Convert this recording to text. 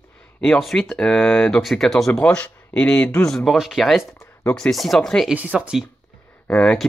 Et ensuite, donc c'est 14 broches, et les 12 broches qui restent, donc c'est 6 entrées et 6 sorties, qui